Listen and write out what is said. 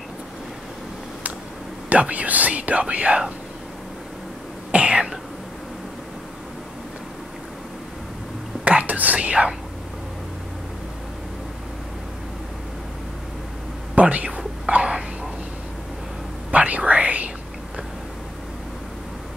WCW and got to see um Buddy um Buddy Ray.